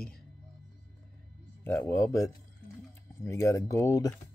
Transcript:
That well, but we got a gold.